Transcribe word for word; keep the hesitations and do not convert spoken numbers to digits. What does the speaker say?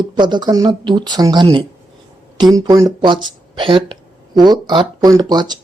उत्पादकांना दूध संघांनी तीन पॉईंट पाच फॅट व आठ पॉईंट पाच.